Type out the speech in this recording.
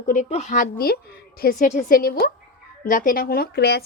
করে একটু হাত দিয়ে ঠেসে ঠেসে নেব, যাতে না কোনো ক্র্যাচ।